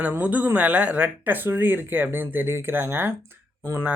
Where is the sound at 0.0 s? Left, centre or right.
Right.